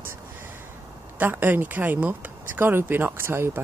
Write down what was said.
That only came up. It's got to have been October.